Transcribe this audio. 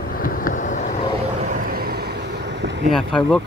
Yeah, if I look